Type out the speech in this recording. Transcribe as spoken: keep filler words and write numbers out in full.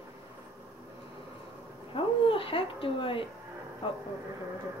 How the heck do I... Oh, oh, right here, right here.